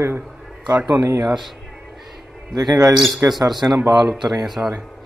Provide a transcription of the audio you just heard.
काटो नहीं यार। देखें गाइस, इसके सर से ना बाल उतर रहे हैं सारे।